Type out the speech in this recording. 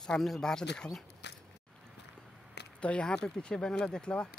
सामने से बाहर से दिखाबो। तो यहाँ पे पीछे बनल देख लवा।